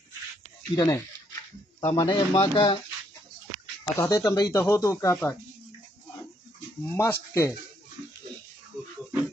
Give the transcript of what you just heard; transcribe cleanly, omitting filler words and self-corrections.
Ida-ne'e. Tanba ne'e maka atu hateten ba ita hotu katak, maske.